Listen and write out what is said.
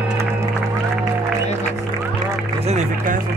¿Qué significa eso?